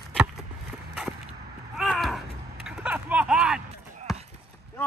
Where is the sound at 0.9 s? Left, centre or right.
Centre.